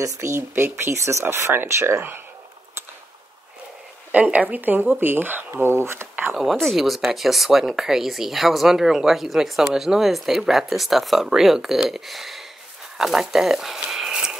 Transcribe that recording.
Is the big pieces of furniture. And everything will be moved out. No wonder he was back here sweating crazy. I was wondering why he was making so much noise. They wrapped this stuff up real good. I like that.